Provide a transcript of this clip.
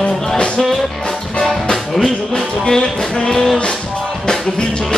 I said, lose a little, forget the past. The future.